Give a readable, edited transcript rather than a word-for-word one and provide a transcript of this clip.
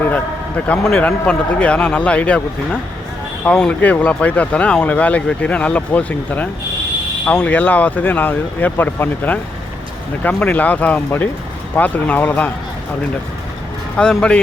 இந்த company run பண்ணுறதுக்கு யாரா நல்ல ஐடியா கொடுத்தீங்கன்னா அவங்களுக்கு இவ்வளோ பைசா தரேன், அவங்கள வேலைக்கு வச்சுக்கிறேன், நல்ல போஸ்டிங் தரேன், அவங்களுக்கு எல்லா வசதியும் நான் ஏற்பாடு பண்ணித்தரேன், இந்த கம்பெனி லாஸ் ஆகும்படி பார்த்துக்கணும், அவ்வளோதான் அப்படின்றது. அதன்படி.